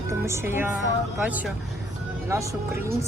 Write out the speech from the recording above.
Тому що я бачу нашу українську.